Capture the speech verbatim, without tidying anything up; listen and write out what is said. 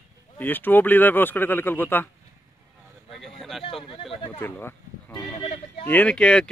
ಎಷ್ಟು ಹೋಬಳಿ ಇದಾವೆ ಹೊಸಕೋಟೆ ತಾಲೂಕಲ್ಲಿ ಗೊತ್ತಾ? ಅದ್ರ ಬಗ್ಗೆ ಏನು ಅಷ್ಟೊಂದು ಗೊತ್ತಿಲ್ಲ. ಗೊತ್ತಿಲ್ವಾ? ಹಾಂ. ಏನಕ್ಕೆ?